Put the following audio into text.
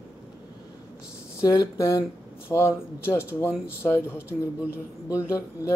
Sailplane for just one site hosting builder.